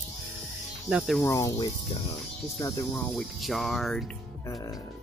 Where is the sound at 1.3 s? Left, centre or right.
Centre.